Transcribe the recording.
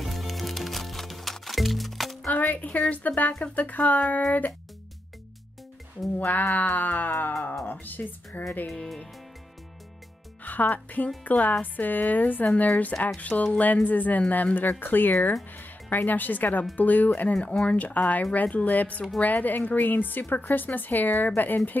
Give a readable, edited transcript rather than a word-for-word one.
All right, here's the back of the card. Wow, she's pretty. Hot pink glasses, and there's actual lenses in them that are clear. Right now she's got a blue and an orange eye, red lips, red and green super Christmas hair, but in